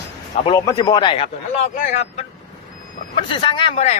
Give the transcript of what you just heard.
ถ้าบ่ลบมันสิบ่ได้ครับ มันลอกเลยครับ มันสิสร้างงานบ่ได้